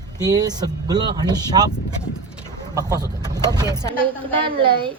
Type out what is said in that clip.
ते सगळं आणि शाप बकवास होतं. ओके, इकडे आणलंय.